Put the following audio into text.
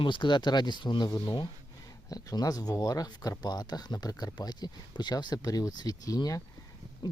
Розказати радісну новину, що у нас в горах, в Карпатах, на Прикарпатті почався період цвітіння.